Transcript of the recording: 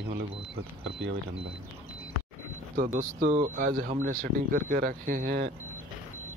हम लोग बहुत बहुत हार्दिक अभिनंदन। तो दोस्तों आज हमने सेटिंग करके रखे हैं।